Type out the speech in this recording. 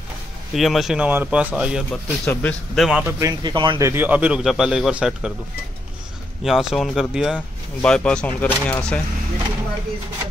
तो ये मशीन हमारे पास आई है 3226। दे वहाँ पे प्रिंट की कमांड दे दियो। अभी रुक जा, पहले एक बार सेट कर दूँ। यहाँ से ऑन कर दिया है, बाईपास ऑन करेंगे यहाँ से।